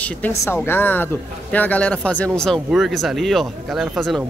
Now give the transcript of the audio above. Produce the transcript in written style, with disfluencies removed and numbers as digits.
Tem salgado, tem a galera fazendo uns hambúrgueres ali, ó. A galera fazendo